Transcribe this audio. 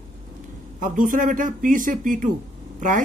अब दूसरा बेटा P से P2 price.